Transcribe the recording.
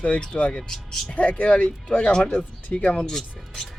তো একটু আগে, একেবারে একটু আগে আমার কাছে ঠিক এমন করছে।